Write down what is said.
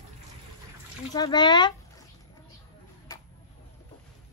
Unsa be?